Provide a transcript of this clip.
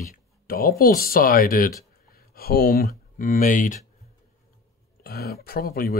Double-sided homemade, probably.